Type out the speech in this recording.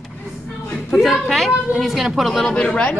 Put that, okay, and he's going to put a little bit of red.